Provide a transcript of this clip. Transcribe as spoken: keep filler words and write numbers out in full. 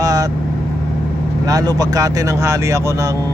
At lalo pagka tinanghali ako ng